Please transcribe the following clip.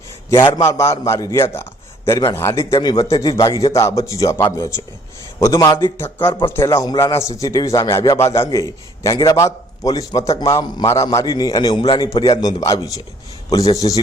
જાહેરમાં માર મારી રહ્યા હતા. દરમિયાન હાર્દિક તેમની વચ્ચેથી જ ભાગી જતા બચી જવા પામ્યો છે. વધુમાં હાર્દિક ઠક્કર પર થયેલા હુમલાના સીસીટીવી સામે આવ્યા બાદ અંગે જહાંગીરાબાદ પોલીસ મથકમાં મારામારીની અને હુમલાની ફરિયાદ નોંધવામાં આવી છે. પોલીસે સીસી